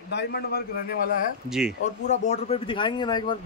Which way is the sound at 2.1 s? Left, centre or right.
Left.